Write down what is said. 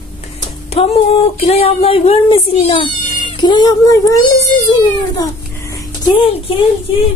Pamuk, Gülay ablayı görmesin yine. Gülay ablayı görmesin seni burada. Gel gel gel.